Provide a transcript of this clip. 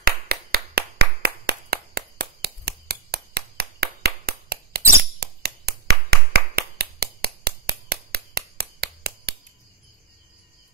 (no speech)